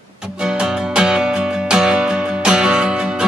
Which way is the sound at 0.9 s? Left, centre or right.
Centre.